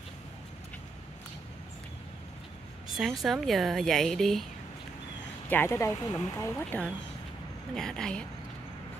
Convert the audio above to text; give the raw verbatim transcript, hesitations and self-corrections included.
Sáng sớm giờ dậy đi chạy tới đây phải lụm cây quá trời, nó ngã đây á.